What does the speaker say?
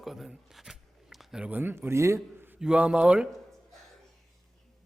거든. 여러분, 우리 유아마을.